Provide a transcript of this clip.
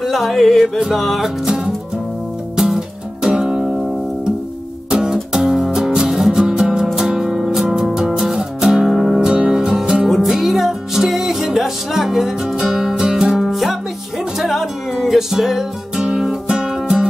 Leibe nagt. Und wieder steh ich in der Schlange, ich hab mich hinten angestellt.